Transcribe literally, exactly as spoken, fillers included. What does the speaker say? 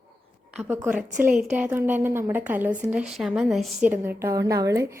അപ്പോൾ കുറച്ച് ലേറ്റ് ആയതുകൊണ്ട് തന്നെ നമ്മുടെ കല്ലൂസിന്റെ ക്ഷമ നശിച്ചിരുന്നു കേട്ടോ. അതുകൊണ്ട് അവൾ.